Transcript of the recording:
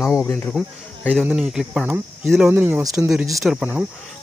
Now அப்படின்னு இருக்கும். இதை வந்து நீங்கள் கிளிக் பண்ணணும். இதில் வந்து நீங்கள் ஃபஸ்ட்டு வந்து ரிஜிஸ்டர் பண்ணணும்.